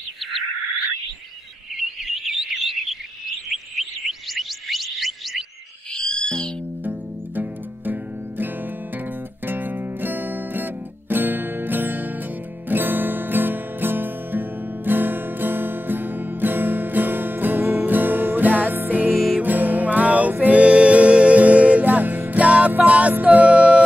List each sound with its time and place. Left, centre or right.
2.2 s a sound: centre
4.3 s music: centre
5.9 s music: centre
6.8 s music: right
9.5 s music: right
19.1 s music: centre
19.4 s music: right